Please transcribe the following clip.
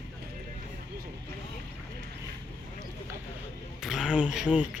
Prime shoot.